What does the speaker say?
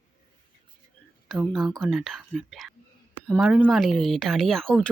3700နဲ့ပြမမတို့ညီမလေးတွေဒါလေးကအုပ်။